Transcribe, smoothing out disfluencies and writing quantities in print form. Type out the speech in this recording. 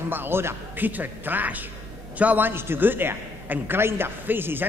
But a load of putrid trash. So I want you to go out there and grind their faces in.